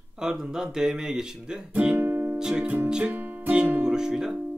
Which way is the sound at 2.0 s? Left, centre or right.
Right.